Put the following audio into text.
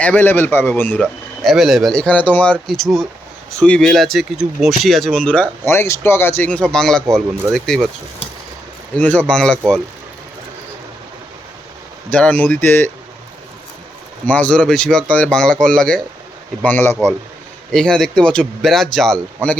Available পাবে বন্ধুরা, available. এখানে তোমার কিছু সুই বেল আছে, কিছু বড়শি আছে বন্ধুরা, অনেক স্টক আছে। এগুলো সব বাংলা কল বন্ধুরা, দেখতেই পাচ্ছ, এগুলো সব বাংলা কল। যারা নদীতে মাছ ধরা বেশিরভাগ তাদের বাংলা কল লাগে, এই বাংলা কল। এইখানে দেখতে পাচ্ছ বেড়ার জাল, অনেকে।